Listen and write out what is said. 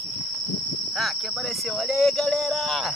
Ah, aqui apareceu. Olha aí, galera.